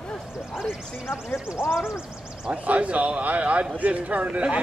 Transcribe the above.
I didn't see nothing hit the water. I saw. I just turned it.